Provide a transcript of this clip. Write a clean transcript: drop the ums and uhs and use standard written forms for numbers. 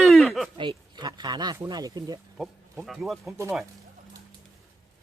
ไอ้ขาหน้าคู่หน้าอย่าขึ้นเยอะ ผมถือว่าผมตัวหน่อย